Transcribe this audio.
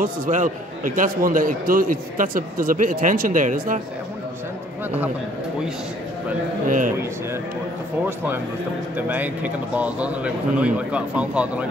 As well. Like that's one that there's a bit of tension there, isn't there? Yeah, 100%. It went to happen twice. Well, twice, yeah. But the first time was the main kicking the balls, wasn't it? Like, was the night I got a phone call the night.